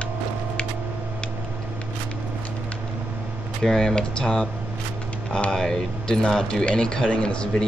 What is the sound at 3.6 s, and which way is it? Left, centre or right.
Speech, centre.